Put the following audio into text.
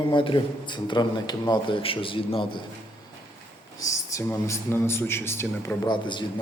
Метрів. Центральна кімната, якщо з'єднати з цими ненесучі стіни, прибрати, з'єднати.